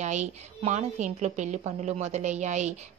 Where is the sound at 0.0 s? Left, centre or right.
Right.